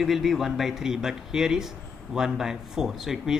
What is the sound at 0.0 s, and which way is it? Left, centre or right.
A man's voice, centre.